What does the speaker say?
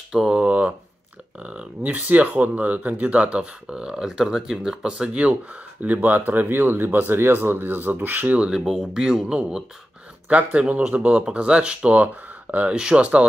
Что не всех он кандидатов альтернативных посадил, либо отравил, либо зарезал, либо задушил, либо убил. Ну вот, как-то ему нужно было показать, что еще осталось.